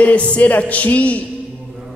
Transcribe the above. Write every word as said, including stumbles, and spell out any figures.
Oferecer a Ti.